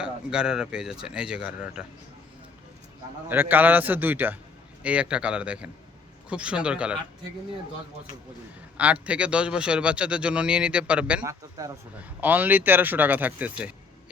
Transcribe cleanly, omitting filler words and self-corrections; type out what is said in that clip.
গারারা পেয়ে যাচ্ছেন। এই যে গারারাটা, এটা কালার আছে দুইটা। এই একটা কালার দেখেন, খুব সুন্দর কালার। 8 থেকে নিয়ে 10 বছর পর্যন্ত। 8 থেকে 10 বছরের বাচ্চাদের জন্য নিয়ে নিতে পারবেন। মাত্র 1300 টাকা। অনলি 1300 টাকা থাকতেছে।